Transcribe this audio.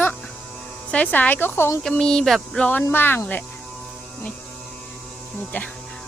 สายๆก็คงจะมีแบบร้อนบ้างแหละ นี่ นี่จ้ะ